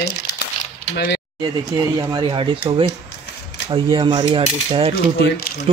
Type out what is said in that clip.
ये देखिए, ये हमारी हार्ड डिस्क हो गई और ये हमारी हार्ड डिस्क है 2 TB।